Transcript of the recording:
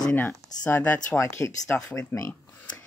In it. So that's why I keep stuff with me.